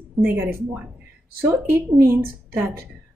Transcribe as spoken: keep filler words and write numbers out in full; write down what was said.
negative one. So it means that